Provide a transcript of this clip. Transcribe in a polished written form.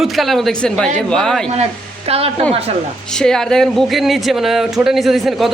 হলুদ কালার দেখছেন ভাই, এ ভাই। মানে কালারটা মাশাআল্লাহ। সে আর দেখেন বুকের নিচে মানে ঠোঁটের নিচে দেখছেন কত।